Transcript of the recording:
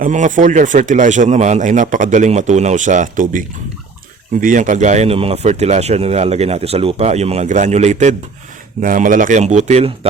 Ang mga foliar fertilizer naman ay napakadaling matunaw sa tubig. Hindi yan kagaya ng mga fertilizer na nilalagay natin sa lupa, yung mga granulated na malalaki ang butil.